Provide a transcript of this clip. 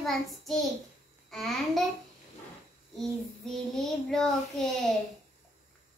One stick and easily broke it.